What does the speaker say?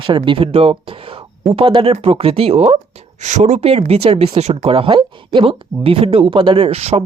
বিভিন্ন উপাদানের প্রকৃতি ও স্বরূপের বিচার বিশ্লেষণ করা হয় এবং বিভিন্ন উপাদানের।